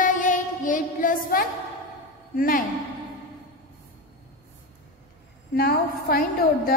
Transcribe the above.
8, 8 plus 1, 9. Now find out the